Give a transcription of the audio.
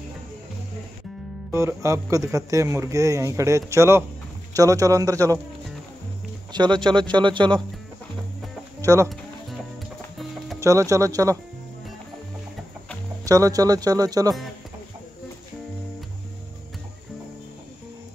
और आपको दिखाते हैं मुर्गे यहीं खड़े हैं। चलो चलो चलो अंदर चलो, चलो चलो चलो चलो चलो चलो चलो चलो चलो चलो चलो चलो।